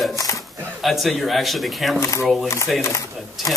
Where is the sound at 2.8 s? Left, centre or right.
Left.